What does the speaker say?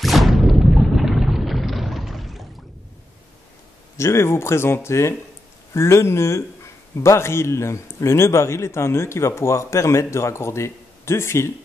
Je vais vous présenter le nœud baril. Le nœud baril est un nœud qui va pouvoir permettre de raccorder deux fils.